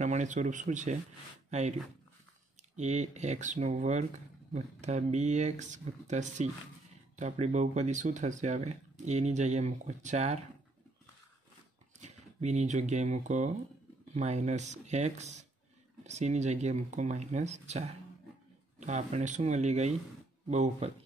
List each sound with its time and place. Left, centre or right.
0.0 s speech: right
12.0 s speech: right